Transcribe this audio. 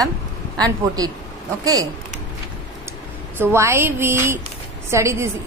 And put it. Okay. So why we study this?